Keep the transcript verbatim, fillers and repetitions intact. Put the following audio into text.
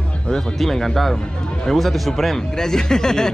Lo dejo, Tim, encantado, man. Me gusta tu Supreme. Gracias. Sí.